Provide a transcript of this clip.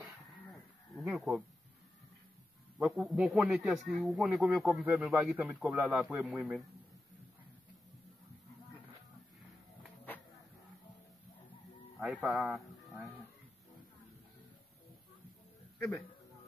Ou gen kòb. Bon, ou konnen kès ki, ou konnen konbyen kòb m fè men ou pa gentan met kòb la la aprè mwen menm. Ay pa, ay. Eben.